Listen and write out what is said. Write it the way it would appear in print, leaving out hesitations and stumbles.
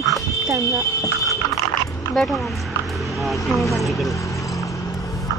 Camera. बैठो मामा। हाँ, इधर।